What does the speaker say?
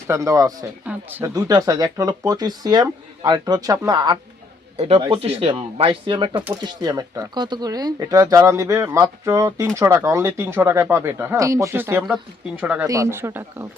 Stand দেওয়া আছে। আচ্ছা। এটা দুইটা সাইজ, একটা হলো 25 সিএম আর একটা হচ্ছে আপনার 8, এটা 25 সিএম, 22 সিএম একটা, 25 সিএম একটা। কত করে? এটা যারা নিবে মাত্র 300 টাকা, অনলি 300 টাকায় পাবে এটা। হ্যাঁ, 25 সিএমটা 300 টাকায় পাবে। 300 টাকা।